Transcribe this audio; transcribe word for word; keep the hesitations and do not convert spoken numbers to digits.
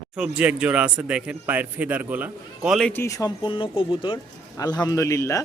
সবজি এক জোড়া আছে, দেখেন পায়ের ফেদার গোলা, কোয়ালিটি সম্পূর্ণ কবুতর আলহামদুলিল্লাহ।